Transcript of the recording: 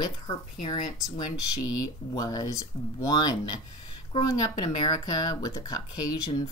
With her parents when she was 1. Growing up in America with a Caucasian